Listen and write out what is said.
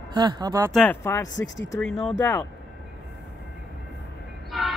Huh, how about that? 563, no doubt.